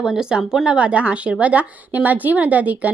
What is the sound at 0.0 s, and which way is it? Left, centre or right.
Speech, centre.